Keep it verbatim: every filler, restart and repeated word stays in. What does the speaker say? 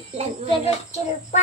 Nagpirutsil pa.